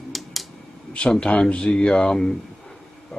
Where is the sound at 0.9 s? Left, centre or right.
Left.